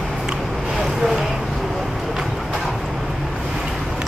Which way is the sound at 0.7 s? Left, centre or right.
Centre.